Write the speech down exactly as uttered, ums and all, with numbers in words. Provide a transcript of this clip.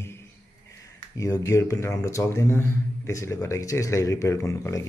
यो gear पनि राम्रो चल्दैन। त्यसैले गर्दाखेरि चाहिँ यसलाई रिपेयर गर्नुको लागि।